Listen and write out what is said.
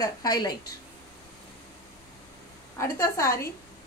Highlight. അടുത്ത സാരി.